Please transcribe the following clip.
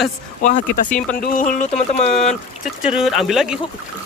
Wah, kita simpen dulu teman-teman. Cecerut, ambil lagi. Hup.